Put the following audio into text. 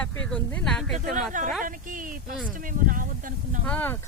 హ్యాపీగా ఉంది నాకైతే మాత్రం. ఫస్ట్ మేము రావద్దు అనుకున్నాము.